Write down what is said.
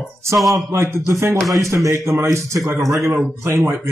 So, like, the thing was, I used to make them, and I used to take, like, a regular plain white